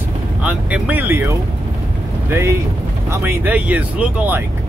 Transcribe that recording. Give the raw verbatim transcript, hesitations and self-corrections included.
And Emilio, they, I mean, they just look alike.